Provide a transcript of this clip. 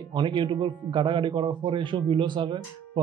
অনেক ইউটিউবার ঘাটাঘাটি করার পরে শফিউল্লাহ স্যারের।